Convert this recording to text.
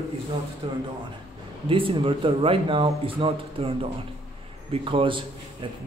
Is not turned on. This inverter right now is not turned on because at